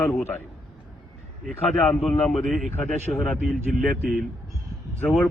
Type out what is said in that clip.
होत आहे. एखाद्या आंदोलनामध्ये एखाद्या शहरातील, जिल्ह्यातील जवळ.